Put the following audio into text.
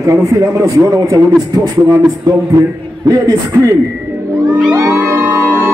I feel I'm just run out with this toast and this dumpling. Ladies scream.